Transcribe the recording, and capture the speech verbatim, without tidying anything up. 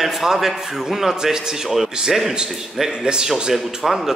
Ein Fahrwerk für hundertsechzig Euro. Ist sehr günstig, ne? Lässt sich auch sehr gut fahren.